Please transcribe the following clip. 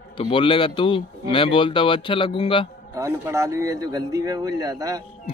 तो बोलेगा तू, मैं बोलता हूँ अच्छा लगूंगा। अनपढ़ आदमी है जो गलती में बोल जाता।